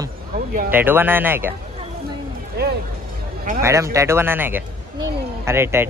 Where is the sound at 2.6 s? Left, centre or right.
Right.